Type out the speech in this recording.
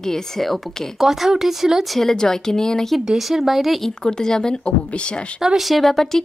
গিয়েছে অপুকে। কথা উঠেছিল ছেলে জয়কে নিয়ে নাকি দেশের বাইরে ঈদ করতে যাবেন অপু বিশ্বাস, তবে সে ব্যাপারটি